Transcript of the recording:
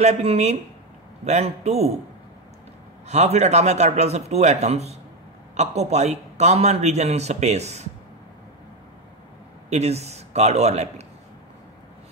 Overlapping mean when two half-filled atomic orbitals of two atoms occupy common region in space, it is called overlapping.